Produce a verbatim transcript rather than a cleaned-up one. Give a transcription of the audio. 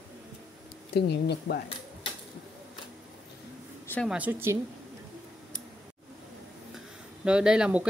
Thương hiệu Nhật Bản. Sang mã số chín. Rồi đây là một cái.